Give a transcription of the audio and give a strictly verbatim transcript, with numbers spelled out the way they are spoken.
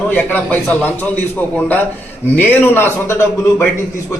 ఎక్కడ పైసా లంచం తీసుకోకుండా నేను నా సొంత డబ్బులు బయట నుంచి తీసుకొచ్చి.